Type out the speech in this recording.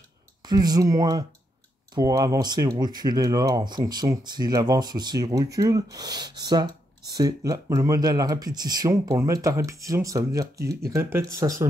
Plus ou moins pour avancer ou reculer l'heure en fonction s'il avance ou s'il recule. Ça, c'est le modèle à répétition. Pour le mettre à répétition, ça veut dire qu'il répète sa sonnerie.